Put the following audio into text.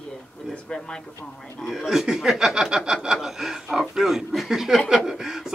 Yeah, with this red microphone right now. I love this microphone. I love this. I feel you.